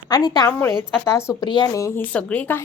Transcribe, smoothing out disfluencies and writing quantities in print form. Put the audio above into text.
आणि त्यामुळेच आता सुप्रियाने ही सगळी काही.